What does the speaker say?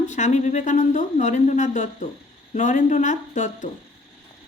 Swami Vivekananda, Narendranath Dutta. Narendranath Dutta.